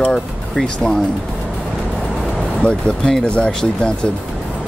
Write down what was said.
Sharp crease line. Like the paint is actually dented.